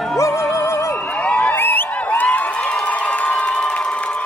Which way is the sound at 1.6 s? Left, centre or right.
Left.